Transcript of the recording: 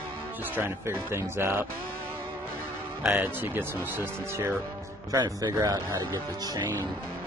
Just trying to figure things out. I had to get some assistance here, trying to figure out how to get the chain.